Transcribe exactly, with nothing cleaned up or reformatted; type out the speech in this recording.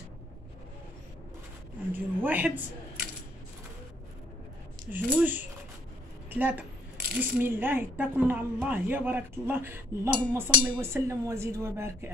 نديرو واحد، جوج، ثلاثة. بسم الله، اتقوا على الله يا بركة الله. اللهم صل وسلم وزد وبارك.